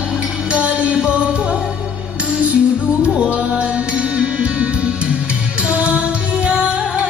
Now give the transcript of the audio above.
佮你无关，愈想愈烦。若惊。